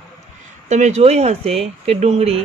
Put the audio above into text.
તમે જોઈ હશે કે ડુંગળી.